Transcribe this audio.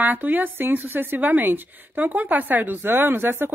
E assim sucessivamente. Então, com o passar dos anos, essa